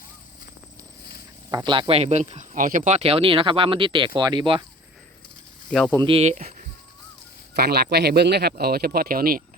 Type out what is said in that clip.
ปักหลักไว้ให้เบิ้งเอาเฉพาะแถวนี้นะครับ ว่ามันที่แตกกอดีบ่ เดี๋ยวผมที่ ฝังหลักไว้ให้เบิ้งนะครับ เอาเฉพาะแถวนี้